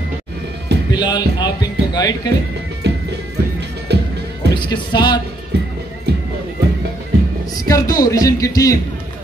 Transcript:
बिलाल, आप इनको गाइड करें। और इसके साथ स्कर्दू रीजन की टीम।